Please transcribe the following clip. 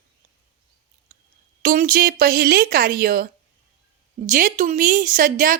तुमचे पहिले कार्य जे तुम्ही सध्या.